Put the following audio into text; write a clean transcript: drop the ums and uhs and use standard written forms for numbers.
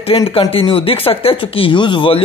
Trend continue दिख सकते हैं, चूंकि ह्यूज वॉल्यूम।